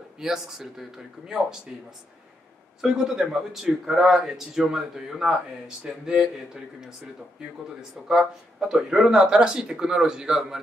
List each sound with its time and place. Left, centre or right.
0.2 s speech: centre
2.8 s a man's voice: centre
8.1 s speech: centre